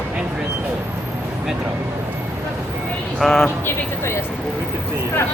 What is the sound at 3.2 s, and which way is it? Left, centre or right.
Speech, centre.